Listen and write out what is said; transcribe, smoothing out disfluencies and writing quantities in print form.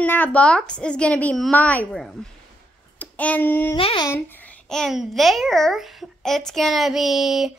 In that box is going to be my room. And then, and there, it's going to be